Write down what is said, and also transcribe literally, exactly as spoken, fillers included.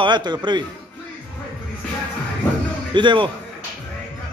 Eto ga prvi. Idemo.